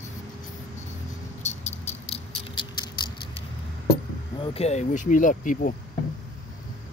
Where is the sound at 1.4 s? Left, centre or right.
Left.